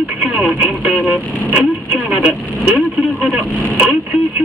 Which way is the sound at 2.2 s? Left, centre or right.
Right.